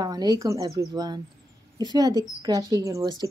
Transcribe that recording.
Alaikum everyone. If you are at the Cranfield University